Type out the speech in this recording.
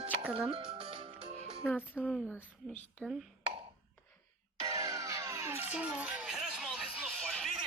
Çıkalım. Nasıl basmıştım? Her açma halkasında farklı.